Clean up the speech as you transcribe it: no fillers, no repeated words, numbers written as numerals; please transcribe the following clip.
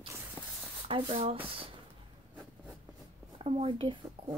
Eyebrows are more difficult.